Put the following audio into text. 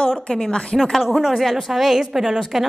Que me imagino que algunos ya lo sabéis, pero los que no